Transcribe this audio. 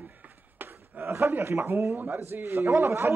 خلي أخي محمود. مرسي. والله بتخلي.